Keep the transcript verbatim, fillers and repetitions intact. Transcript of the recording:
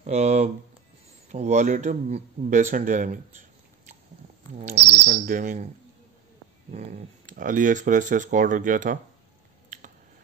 Wallet है बेसन डेमिन बेसन डेमिन अली एक्सप्रेस से इसको ऑर्डर किया था।